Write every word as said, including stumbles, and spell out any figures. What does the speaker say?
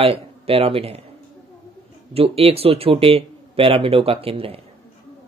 Pyramid है, जो एक सौ छोटे पिरामिडों का केंद्र है।